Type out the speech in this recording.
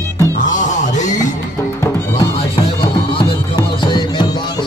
ہاں ہاں جی۔ واہ شہبا، عابد کمل سے، مہربان۔